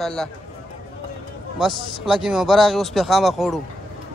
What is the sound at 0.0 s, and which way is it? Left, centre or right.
Speech, centre.